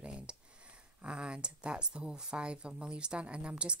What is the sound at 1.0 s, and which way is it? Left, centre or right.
Speech, right.